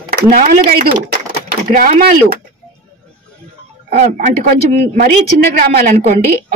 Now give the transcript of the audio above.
4-5 గ్రామాలు అంటే కొంచెం మరీ చిన్న గ్రామాలు అనుకోండి.